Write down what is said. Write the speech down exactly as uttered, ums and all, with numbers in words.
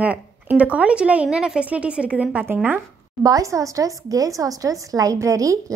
இந்த காலேஜில் என்னென்ன ஃபெசிலிட்டிஸ் இருக்குதுன்னு பார்த்தீங்கன்னா boys hostels, girls hostels, library.